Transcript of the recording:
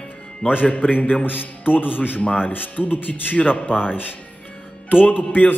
Nós repreendemos todos os males, tudo que tira a paz, todo